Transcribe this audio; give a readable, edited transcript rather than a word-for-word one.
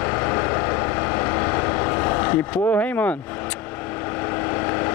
Que porra, hein, mano?